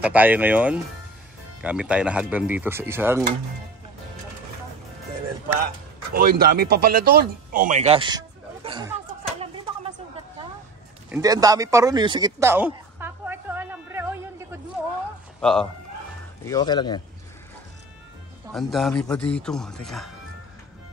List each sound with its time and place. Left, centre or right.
0.0 s speech: centre
6.1 s speech: right; by 8.9 s centre
11.1 s a sound: centre
15.4 s speech: centre
16.4 s speech: centre
18.5 s speech: centre